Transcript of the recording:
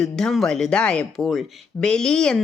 യുദ്ധം വലുതായപ്പോൾ ബലി എന്ന